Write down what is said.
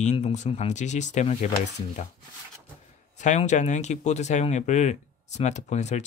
2인 동승 방지 시스템을 개발했습니다. 사용자는 킥보드 사용 앱을 스마트폰에